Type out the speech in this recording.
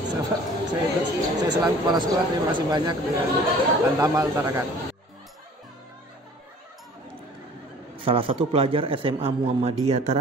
Saya selaku kepala sekolah terima kasih banyak dengan Lantamal Tarakan. Salah satu pelajar SMA Muhammadiyah.